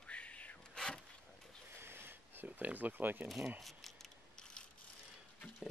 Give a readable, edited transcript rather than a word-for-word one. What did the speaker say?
See what things look like in here.